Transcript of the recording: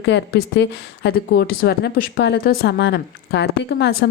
అర్పిస్తే అది కోటి స్వర్ణ పుష్పాలతో సమానం. కార్తీక మాసం.